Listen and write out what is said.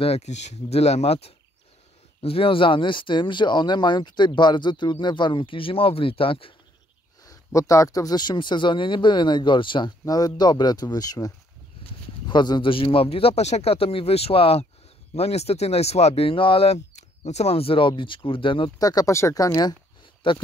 Jakiś dylemat związany z tym, że one mają tutaj bardzo trudne warunki zimowli, tak? Bo tak, to w zeszłym sezonie nie były najgorsze. Nawet dobre tu wyszły. Wchodząc do zimowli. Ta pasieka to mi wyszła, no niestety najsłabiej, no ale no co mam zrobić, kurde? No taka pasieka, nie? Tak.